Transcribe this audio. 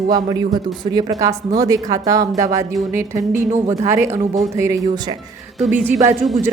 જોવા મળ્યું હતું. સૂર્યપ્રકાશ ન દેખાતા અમદાવાદીઓને ઠંડીનો વધારે અનુભવ થઈ રહ્યો છે. તો બીજી બાજુ ગુજરાત.